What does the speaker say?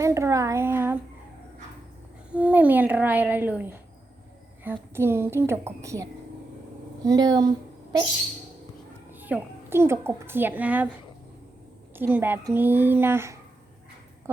อันตรายนะครับ ไม่มีอันตรายอะไรเลย นะครับกินจิ้งจกกบเขียด เหมือนเดิมเป๊ะ จิ้งจกกบเขียดนะครับ กินแบบนี้นะ